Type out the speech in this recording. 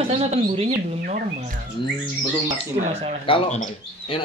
Masalahnya Nonthaburinya belum normal. Belum maksimal. Itu masalah. Kalau